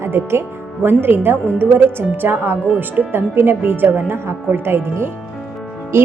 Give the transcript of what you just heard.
ಅದಕ್ಕೆ 1ರಿಂದ 1.5 ಚಮಚ ಆಗುವಷ್ಟು ತಂಪಿನ ಬೀಜವನ್ನು ಹಾಕ್ಕೊಳ್ತಾ ಇದ್ದೀನಿ. ಈ